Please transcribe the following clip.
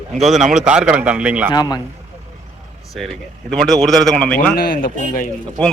இங்கே வந்து நம்மளுக்கு தார் கணக்கு தான் இல்லைங்களா? ஆமாங்க. சரிங்க. இது மட்டும் ஒரு தடவை கொண்டு வந்தீங்களா? ஒன்று இந்த பூங்காய். பூங்கா.